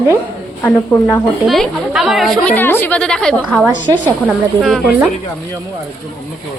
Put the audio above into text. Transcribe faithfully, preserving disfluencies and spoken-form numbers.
অন্নপূর্ণা হোটেলে খাওয়ার আমার সুমিতার জন্য। আশীর্বাদে দেখাইবো। তো খাওয়া শেষ, এখন আমরা বেরিয়ে পড়লাম। আমি আমু আরেকজন অন্য কেউ।